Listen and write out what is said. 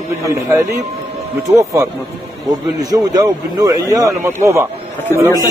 باللي الحليب متوفر وبالجوده وبالنوعيه المطلوبة.